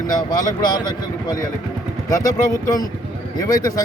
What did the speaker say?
కింద వాళ్ళకు కూడా 6 లక్షల రూపాయలు ఇవ్వాలి. గత ప్రభుత్వం ఏవైతే